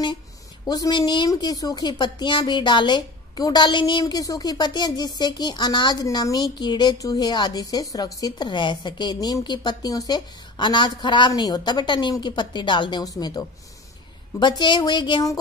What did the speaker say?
उसमें नीम की सूखी पत्तियां भी डाले। क्यों डाली नीम की सूखी पत्तियां? जिससे कि अनाज नमी, कीड़े, चूहे आदि से सुरक्षित रह सके। नीम की पत्तियों से अनाज खराब नहीं होता बेटा, नीम की पत्ती डाल दें उसमें तो। बचे हुए गेहूं को।